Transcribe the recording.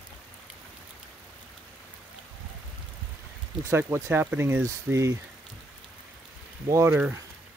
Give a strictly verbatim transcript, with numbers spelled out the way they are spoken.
Looks like what's happening is the water.